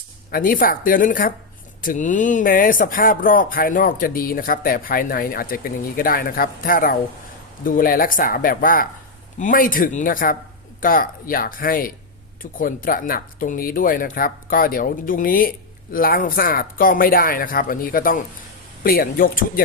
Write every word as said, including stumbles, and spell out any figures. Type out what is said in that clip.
อันนี้ฝากเตือนด้วยนะครับ ถึงแม้สภาพรอกภายนอกจะดีนะครับ แต่ภายในอาจจะเป็นอย่างนี้ก็ได้นะครับ ถ้าเราดูแลรักษาแบบว่าไม่ถึงนะครับ ก็อยากให้ทุกคนตระหนักตรงนี้ด้วยนะครับ ก็เดี๋ยวตรงนี้ล้างความสะอาดก็ไม่ได้นะครับ อันนี้ก็ต้องเปลี่ยนยกชุด